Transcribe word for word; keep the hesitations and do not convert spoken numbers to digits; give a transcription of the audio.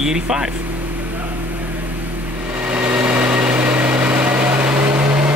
eighty-five.